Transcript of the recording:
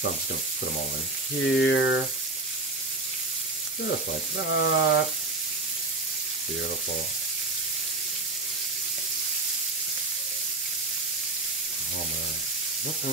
So I'm just going to put them all in here. Just like that. Beautiful. Oh man.